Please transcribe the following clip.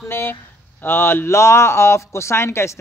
ने law of cosine का।